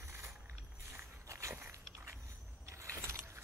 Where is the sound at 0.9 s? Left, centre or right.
Right.